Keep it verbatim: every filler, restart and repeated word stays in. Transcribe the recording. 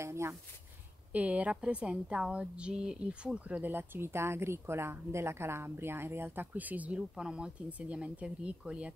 E rappresenta oggi il fulcro dell'attività agricola della Calabria. In realtà qui si sviluppano molti insediamenti agricoli.